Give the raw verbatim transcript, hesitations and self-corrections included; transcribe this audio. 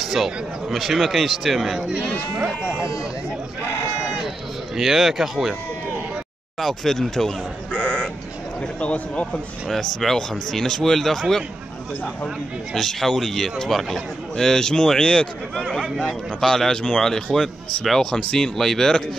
السوق ماشي ما كاينش الثمن ياك أخويا. عطاوك في هاد المتومه سبعة وخمسين. سبعة وخمسين. اش والد أخويا؟ جوج حوليات تبارك الله. جموع ياك؟ طالعه جموع الاخوان سبعة وخمسين الله يبارك.